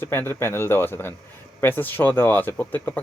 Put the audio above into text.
প্যান্টের প্যানেল দেওয়া আছে, দেখেন প্যাসেজ সহ দেওয়া আছে প্রত্যেকটা।